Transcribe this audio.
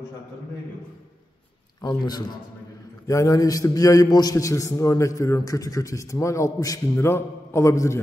Şartlarında ev yok. Anlaşıldı. Yani hani işte bir ayı boş geçirsin, örnek veriyorum, kötü kötü ihtimal 60 bin lira alabilir.